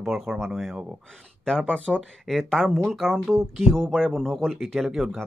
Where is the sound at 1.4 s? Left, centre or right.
Centre.